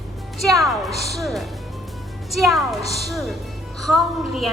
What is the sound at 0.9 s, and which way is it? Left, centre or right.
Speech, left.